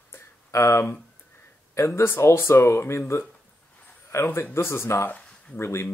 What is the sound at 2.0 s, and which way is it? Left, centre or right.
Speech, left.